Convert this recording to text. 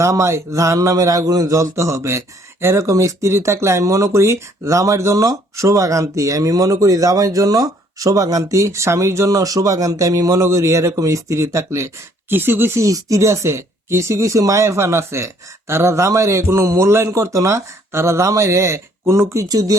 জামাই জাহান্নামের আগুনে জ্বলতে হবে। এরকম স্ত্রী থাকলে আমি মনে করি জামাইয়ের জন্য শোভাকান্তি, আমি মনে করি জামাইয়ের জন্য শোভাকান্তি, স্বামীর জন্য শোভাকান্তি আমি মনে করি এরকম স্ত্রী থাকলে। কিছু কিছু স্ত্রী আছে, কিছু কিছু মায়ের ফান আছে, তারা জামাইরে কোনো মূল্যায়ন করতো না, তারা জামাইরে কোনো কিছু দিয়ে।